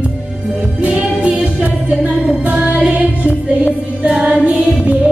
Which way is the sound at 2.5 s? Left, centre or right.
Right.